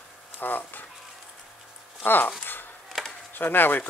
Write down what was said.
up, up. So now we've